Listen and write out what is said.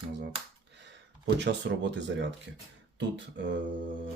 Назад. По часу роботи зарядки. Тут